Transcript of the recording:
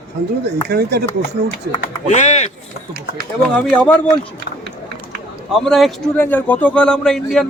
শান্তনু, এখানেই তো একটা প্রশ্ন উঠছে। এবং আমি আবার বলছি, আমরা এক্স স্টুডেন্ট, গতকাল আমরা ইন্ডিয়ান।